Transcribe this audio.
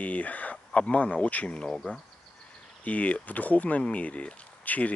И обмана очень много. И в духовном мире через